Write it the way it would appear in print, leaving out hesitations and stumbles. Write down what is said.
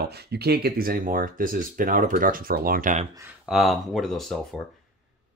You can't get these anymore. This has been out of production for a long time. What do those sell for?